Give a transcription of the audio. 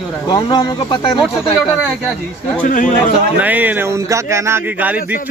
कौन हम लोग को पता नहीं कोर्ट से कोई ऑर्डर है क्या जी? कुछ नहीं, उनका कहना है कि गाड़ी बिक।